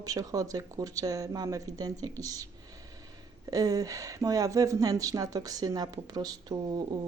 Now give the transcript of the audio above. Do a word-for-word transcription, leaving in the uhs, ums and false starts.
Przechodzę, kurczę, mam ewidentnie jakiś... Yy, moja wewnętrzna toksyna po prostu.